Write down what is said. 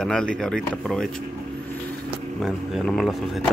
Canal, dije ahorita aprovecho. Bueno, ya no me lo sujeté.